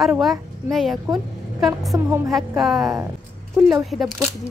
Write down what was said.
أروع ما يكون. كنقسمهم هكا كل وحده بوحدي.